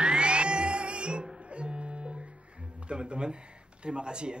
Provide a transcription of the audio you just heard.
Teman-teman, terima kasih ya.